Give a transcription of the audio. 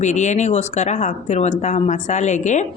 ಬಿರಿಯಾನಿಗೋಸ್ಕರ ಹಾಕ್ತಿರುವಂತಹ ಮಸಾಲೆಗೆ.